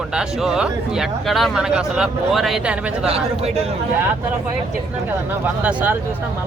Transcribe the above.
Show ఎక్కడ మనకు అసలు బోర్ అయితే అనిపించదు అన్న. జాతర ఫైట్ చెప్తున్నాను కదన్న, 100 సార్లు చూసినా.